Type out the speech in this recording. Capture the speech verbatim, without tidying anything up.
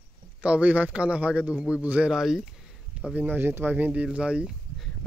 Talvez vai ficar na vaga dos boi buzeira aí. Tá vendo? A gente vai vender eles aí.